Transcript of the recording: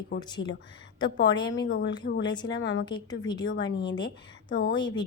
করছিল। তো পরে আমি গুগলকে বলেছিলাম আমাকে একটু ভিডিও বানিয়ে দে, তো ওই।